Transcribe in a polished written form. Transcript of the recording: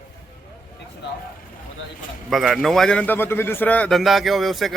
बघा, 9 वाजेनंतर मग तुम्ही दुसरा धंदा किंवा व्यवसाय.